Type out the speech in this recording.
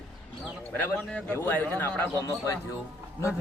બરાબર? એવું આયોજન આપણા ગામમાં કોઈ થયું.